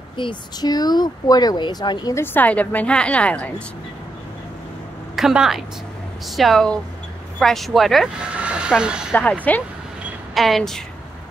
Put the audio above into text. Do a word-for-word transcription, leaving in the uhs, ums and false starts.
These two waterways on either side of Manhattan Island combined. So fresh water from the Hudson and